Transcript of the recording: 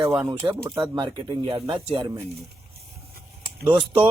કહેવાનું છે બોટાદ માર્કેટિંગ યાર્ડના ચેરમેનનું. દોસ્તો.